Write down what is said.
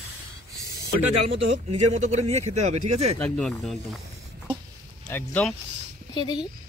ওটা জাল মতো হোক, নিজের মতো করে নিয়ে খেতে হবে, ঠিক আছে? একদম একদম একদম একদম। খেয়ে দেখি।